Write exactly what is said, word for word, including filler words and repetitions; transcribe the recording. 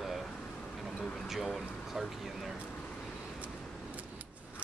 Uh, you know, moving Joe and Clarkey in there.